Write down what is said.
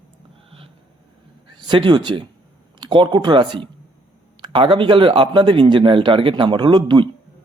সেটি হচ্ছে কর্কট রাশি। আগামীকালের আপনাদের in general target number হলো 2।